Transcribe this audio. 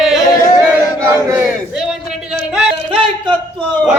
రేవంత్ రెడ్డి గారి నాయకత్వం.